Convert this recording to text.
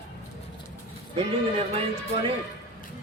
Building నిర్ణయించుకొని.